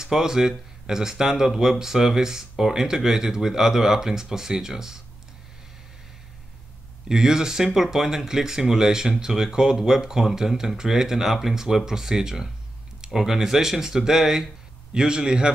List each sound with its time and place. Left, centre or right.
0.0 s speech: centre
7.1 s speech: centre